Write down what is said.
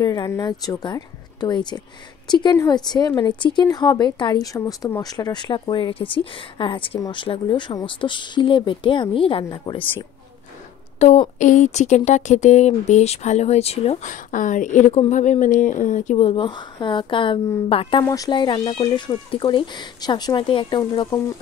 রান্নার জোগাড়। তো এই যে চিকেন হয়েছে, মানে চিকেন হবে তারই সমস্ত মশলা টশলা করে রেখেছি। আর আজকে মশলাগুলো সমস্ত শিলে বেটে আমি রান্না করেছি। তো এই চিকেনটা খেতে বেশ ভালো হয়েছিল। আর এরকমভাবে মানে কি বলবো, বাটা মশলায় রান্না করলে সত্যি করেই সবসময়তেই একটা অন্যরকম।